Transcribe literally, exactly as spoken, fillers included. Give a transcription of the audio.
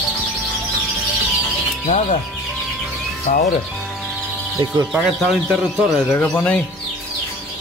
Nada. Ahora. Disculpa que están los interruptores, tengo que poner.